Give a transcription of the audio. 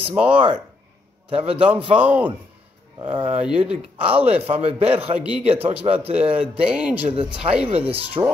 Smart to have a dumb phone. Yud Aleph Amid Bet Chagiga talks about the danger, the taiva, the straw.